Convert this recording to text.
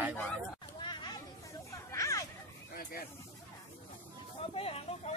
Hoài.